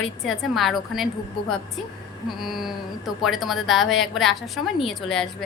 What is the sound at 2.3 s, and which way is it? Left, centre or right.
A woman's voice, centre.